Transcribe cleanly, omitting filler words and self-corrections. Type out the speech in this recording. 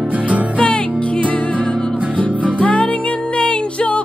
Thank you for letting an angel.